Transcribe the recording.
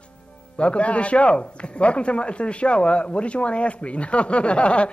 Welcome to the show. Welcome to the show. What did you want to ask me?